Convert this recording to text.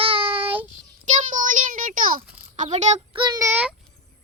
ഇഷ്ടം പോലെ ഉണ്ട് കേട്ടോ, അവിടെ ഒക്കെ ഉണ്ട്.